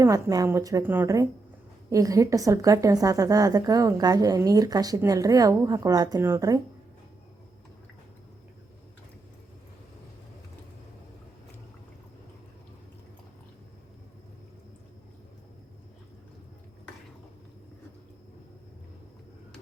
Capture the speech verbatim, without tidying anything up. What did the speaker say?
ಮತ್ತು ಮ್ಯಾಗ ಮುಚ್ಬೇಕು ನೋಡ್ರಿ. ಈಗ ಹಿಟ್ಟು ಸ್ವಲ್ಪ ಗಟ್ಟಿ ಅನ್ಸಾತದ, ಅದಕ್ಕೆ ಗಾ ನೀರು ಕಾಸಿದ್ನಲ್ರಿ, ಅವು ಹಾಕೊಳತ್ತೀನಿ ನೋಡ್ರಿ.